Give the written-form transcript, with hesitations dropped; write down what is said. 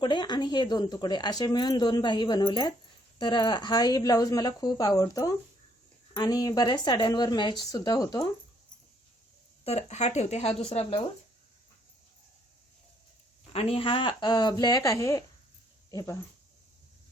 तुकडे आणि हे दोन तुकडे असे मिळून दोन बाही बनवल्यात. तर हाही ब्लाऊज मला खूप आवडतो आणि बऱ्याच साड्यांवर मॅचसुद्धा होतो. तर हा ठेवते हा दुसरा ब्लाऊज आणि हा ब्लॅक आहे, हे पहा.